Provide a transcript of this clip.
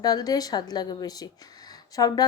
ডাল দিয়ে স্বাদ লাগে বেশি। সব ডাল।